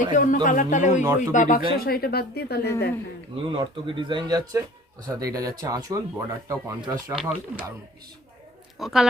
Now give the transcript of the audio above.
দেখি অন্য কালার তাহলে ওই বাক্স শাড়িটা বাদ দিয়ে তাহলে দেখ। নিউ নর্তকী ডিজাইন যাচ্ছে, তার সাথে এটা যাচ্ছে আঁচল, বর্ডারটাও কন্ট্রাস্ট রাখা হয়েছে, দারুণ পিস। কালার।